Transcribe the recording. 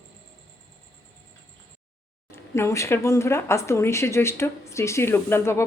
নমস্কার বন্ধুরা, আজ তো 19শে জ্যৈষ্ঠ শ্রী শ্রী লোকনাথ বাবা।